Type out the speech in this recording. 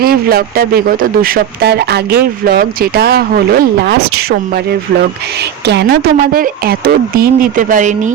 এই ভ্লগটা বিগত 2 সপ্তাহের আগের ভ্লগ, যেটা হলো লাস্ট সোমবারের ভ্লগ। কেন তোমাদের এত দিন দিতে পারিনি?